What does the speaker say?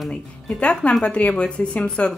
Итак, нам потребуется 700